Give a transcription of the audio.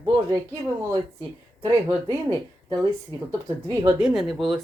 Боже, які ви молодці! 3 години дали світло. Тобто 2 години не було.